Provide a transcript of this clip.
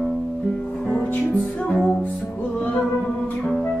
Хочется мускулам.